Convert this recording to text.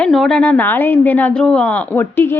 ನೋಡೋಣ, ನಾಳೆಯಿಂದ ಏನಾದರೂ ಒಟ್ಟಿಗೆ.